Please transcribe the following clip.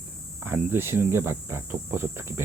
안 드시는 게 맞다. 독버섯 특히.